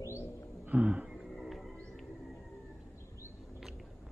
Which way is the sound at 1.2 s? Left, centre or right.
Centre.